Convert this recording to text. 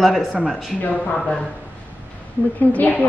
Love it so much. No problem. We can do the